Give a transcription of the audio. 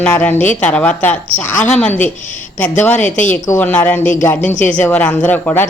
ఉన్నారండి. తర్వాత చాలామంది పెద్దవారు అయితే ఎక్కువ ఉన్నారండి. గార్డెన్ చేసేవారు అందరూ కూడా.